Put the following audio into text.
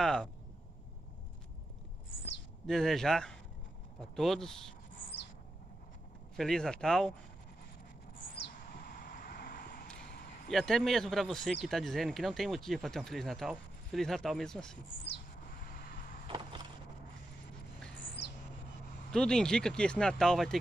Desejar a todos Feliz Natal. E até mesmo para você que está dizendo que não tem motivo para ter um Feliz Natal, Feliz Natal mesmo assim. Tudo indica que esse Natal vai ter